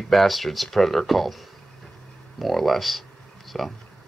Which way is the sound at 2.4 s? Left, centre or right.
Centre.